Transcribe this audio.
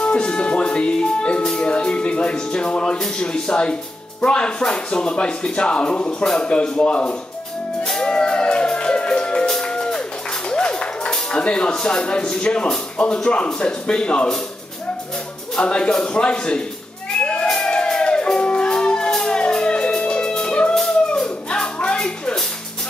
This is the point in the evening, ladies and gentlemen, when I usually say, Brian Franks on the bass guitar, and all the crowd goes wild. And then I say, ladies and gentlemen, on the drums, that's Bino, and they go crazy. Outrageous!